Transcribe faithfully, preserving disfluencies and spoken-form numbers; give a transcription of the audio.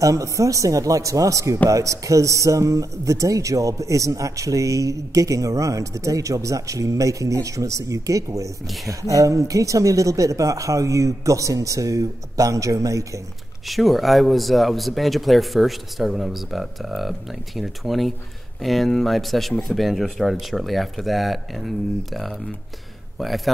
Um, first thing I'd like to ask you about, 'cause um, the day job isn't actually gigging around. The day job is actually making the instruments that you gig with. Yeah. Um, can you tell me a little bit about how you got into banjo making? Sure. I was, uh, I was a banjo player first. I started when I was about uh, nineteen or twenty, and my obsession with the banjo started shortly after that. And um, I found